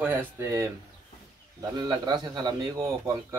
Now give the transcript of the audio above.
Pues darle las gracias al amigo Juan.